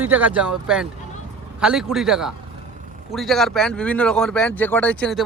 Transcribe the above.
20 টাকার জামা প্যান্ট, খালি 20 টাকা। 20 টাকার প্যান্ট, বিভিন্ন রকমের প্যান্ট, যে কটা ইচ্ছে নিতে।